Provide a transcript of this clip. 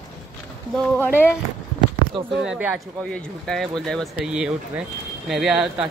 दो वड़े। तो फिर मैं भी आ चुका हूँ, ये झूठा है, बोल रहा है बस ये उठ रहे हैं, मैं भी आया।